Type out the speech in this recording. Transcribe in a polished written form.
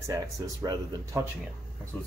x-axis rather than touching it. So